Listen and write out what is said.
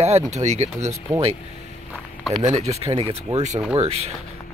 Bad until you get to this point, and then it just kind of gets worse and worse.